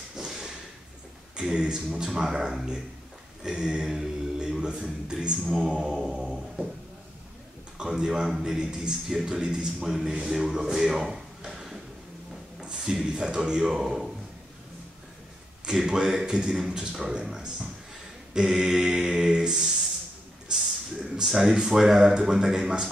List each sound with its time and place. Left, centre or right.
0.2 s a sound: centre
1.3 s a man's voice: centre
7.7 s a man's voice: centre
15.6 s a man's voice: centre
20.5 s a sound: centre
21.3 s a man's voice: centre